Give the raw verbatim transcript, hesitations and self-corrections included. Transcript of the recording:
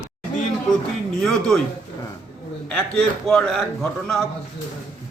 দিন প্রতিনিয়তই একের পর এক ঘটনা।